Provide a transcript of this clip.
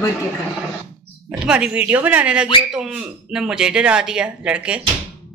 के घर। मैं तुम्हारी वीडियो बनाने लगी हूँ, तुमने मुझे डरा दिया लड़के।